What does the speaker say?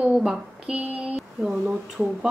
마끼, 연어 초밥.